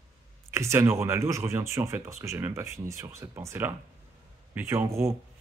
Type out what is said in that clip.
Cristiano Ronaldo, je reviens dessus en fait parce que j'ai même pas fini sur cette pensée-là, mais qu'en gros,